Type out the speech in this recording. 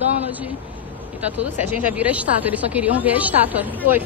Donald. E tá tudo certo. A gente já viu a estátua, eles só queriam ver a estátua. Oi.